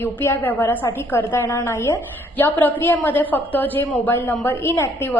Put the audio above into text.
UPI व्यवहारासाठी करता येणार नाहीये. या प्रक्रियेमध्ये फक्त जे mobile number inactive.